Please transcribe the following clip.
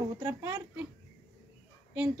Otra parte. Entonces,